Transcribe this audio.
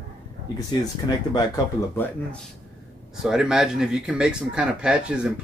You can see it's connected by a couple of buttons. So I'd imagine if you can make some kind of patches and